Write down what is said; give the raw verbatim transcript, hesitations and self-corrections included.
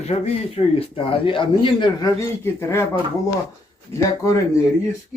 Нержавіючої сталі, а мені нержавійки треба було для коренерізки.